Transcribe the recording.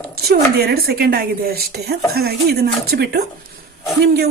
ಹಚ್ಚಿ ಒಂದು 2 ಸೆಕೆಂಡ್ ಆಗಿದೆ ಅಷ್ಟೇ. ಹಾಗಾಗಿ ಇದನ್ನು ಹಚ್ಚಿಬಿಟ್ಟು ನಿಮಗೆ.